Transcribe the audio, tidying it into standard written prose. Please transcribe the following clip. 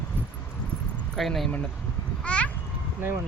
काही नाही म्हणत. नाही म्हणत.